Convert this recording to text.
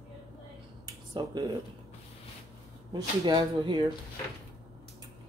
So good. Wish you guys were here.